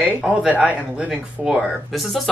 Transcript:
All That I Am Living For. This is a